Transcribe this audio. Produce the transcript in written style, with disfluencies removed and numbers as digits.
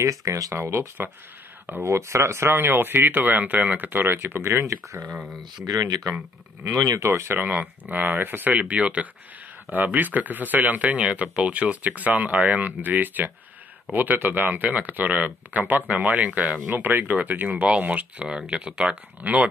Есть, конечно, удобство. Вот, сравнивал ферритовые антенны, которые типа Грюндиг с Грюндиком. Ну, не то, все равно. FSL бьет их. Близко к FSL антенне это получилось Tecsun AN200. Вот это, да, антенна, которая компактная, маленькая, ну, проигрывает 1 балл, может, где-то так. Но